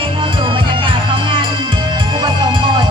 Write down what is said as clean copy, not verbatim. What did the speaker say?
เข้าสู่บรรยากาศของงานอุปสมบท